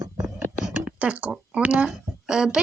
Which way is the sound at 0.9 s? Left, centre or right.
Right.